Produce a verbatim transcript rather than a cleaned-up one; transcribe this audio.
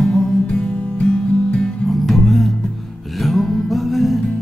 Boje ljubavi.